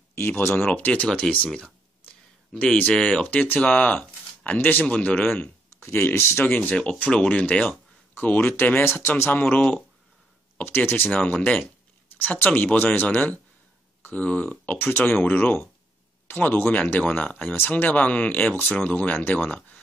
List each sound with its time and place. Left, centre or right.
0.4 s speech: left
0.7 s speech: centre
1.0 s speech: centre
2.6 s speech: centre; by 6.4 s left
6.4 s speech: centre
10.6 s speech: left